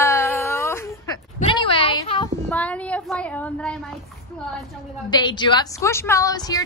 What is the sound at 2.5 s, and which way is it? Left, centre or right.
A woman's voice, centre.